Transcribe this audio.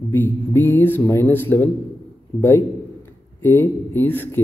B. B is minus 11 by A is k.